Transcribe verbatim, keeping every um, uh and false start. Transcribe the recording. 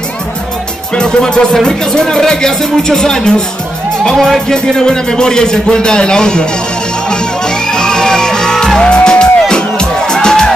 Pero como en Costa Rica suena reggae hace muchos años, vamos a ver quién tiene buena memoria y se acuerda de la otra.